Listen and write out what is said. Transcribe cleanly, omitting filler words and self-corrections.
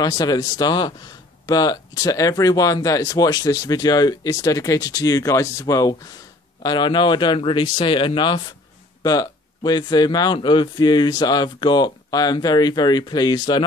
I said at the start, but to everyone that's watched this video, it's dedicated to you guys as well. And I know I don't really say it enough, but with the amount of views that I've got, I am very, very pleased. I